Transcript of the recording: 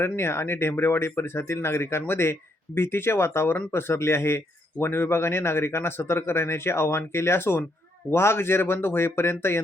आणि ढेंबरेवाडी परिसरातील नागरिकांमध्ये भीतीचे वातावरण पसरले आहे. वन विभागाने नागरिकांना सतर्क राहण्याचे आवाहन केले असून वाघ जेरबंद होईपर्यंत.